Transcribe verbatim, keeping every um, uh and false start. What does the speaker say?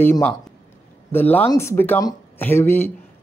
Edema. The lungs become heavy.